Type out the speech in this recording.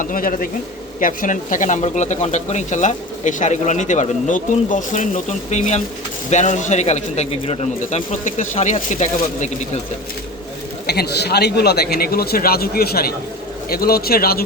মাধ্যমে যারা দেখবেন, ক্যাপশনে থাকা নাম্বারগুলোতে কন্ট্যাক্ট করে ইনশাল্লাহ এই শাড়িগুলো নিতে পারবেন। নতুন বছরের নতুন প্রিমিয়াম বেনারসি শাড়ি কালেকশন থাকবে ভিডিওটার মধ্যে। তো আমি প্রত্যেকটা শাড়ি আজকে দেখাবো আপনাদেরকে ডিটেলসে। দেখেন শাড়িগুলো দেখেন, এগুলো হচ্ছে রাজকীয় শাড়ি, এগুলো হচ্ছে।